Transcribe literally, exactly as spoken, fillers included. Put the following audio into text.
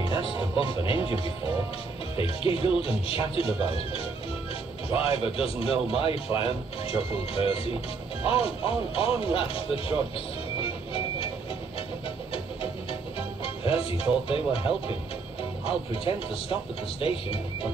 Asked to bump an engine before, they giggled and chatted about it. "Driver doesn't know my plan," chuckled Percy. On, on, on, laughed the trucks. Percy thought they were helping. "I'll pretend to stop at the station, but